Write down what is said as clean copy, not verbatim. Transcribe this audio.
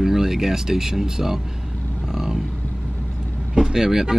Really a gas station. So yeah, we got